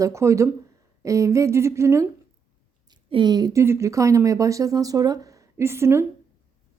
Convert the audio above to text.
Da koydum. Ve düdüklü kaynamaya başladıktan sonra üstünün